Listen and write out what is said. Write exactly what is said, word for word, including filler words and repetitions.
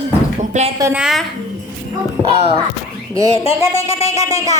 Kumpleto na? Oh. Ge, teka, teka, teka, teka.